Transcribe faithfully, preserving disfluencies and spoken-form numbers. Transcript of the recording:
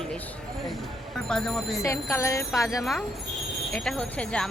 এই যে, পাজামা পেয়ে। সেম কালারের পাজামা, এটা হচ্ছে জামা।